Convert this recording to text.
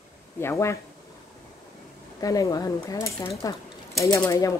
Dạ quang. Cây này ngoại hình khá là sáng tỏ. Đây, dòng này dòng.